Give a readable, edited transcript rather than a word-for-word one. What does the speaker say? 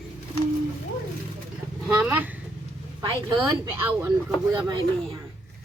หามา ไปเทินไปเอาอันกระเบือมาให้แม่ฮะ